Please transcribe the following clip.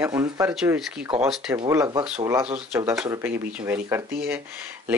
उन पर जो इसकी कॉस्ट है वो लगभग 1600 से 1400 रुपये के बीच में वेरी करती है।